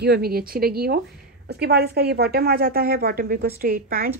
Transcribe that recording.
और मेरी अच्छी लगी हो। उसके बाद इसका ये बॉटम आ जाता है, बॉटम बिल्कुल स्ट्रेट पैंट्स।